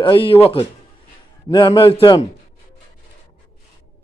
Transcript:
أي وقت. نعمل تم.